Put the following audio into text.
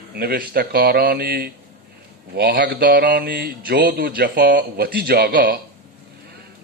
نبشتہ کارانی، واہگدارانی جہد و جفا وتی جاگہ،